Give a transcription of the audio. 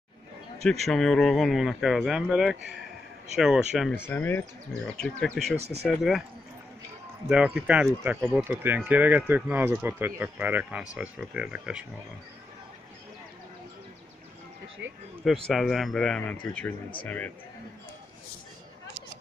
Csíksomlyóról vonulnak el az emberek, sehol semmi szemét, még a csikkek is összeszedve, de akik árulták a botot, ilyen kéregetők, na azok ott hagytak pár reklámszatyrot érdekes módon. Több száz ember elment úgy, hogy nincs szemét.